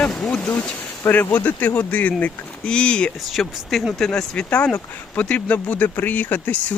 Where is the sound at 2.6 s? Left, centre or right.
Centre.